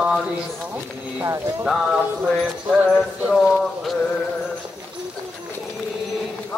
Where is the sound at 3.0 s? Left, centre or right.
Centre.